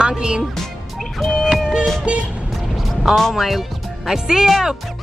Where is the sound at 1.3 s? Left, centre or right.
Centre.